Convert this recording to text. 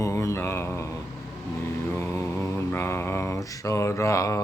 না, নিও না সরাই।